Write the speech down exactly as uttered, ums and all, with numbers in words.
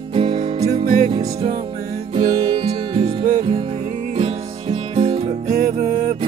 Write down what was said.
To make a strong man go to his begging knees, forever.